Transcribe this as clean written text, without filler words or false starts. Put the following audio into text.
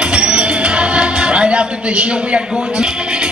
Right after the show, we are going to.